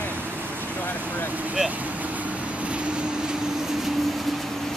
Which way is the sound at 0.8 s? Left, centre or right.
Left.